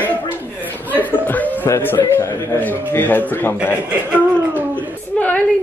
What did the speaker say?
That's okay. Hey, you had to come back. Oh, smiling.